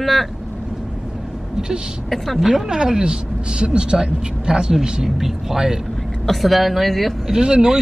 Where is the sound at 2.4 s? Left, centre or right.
Centre.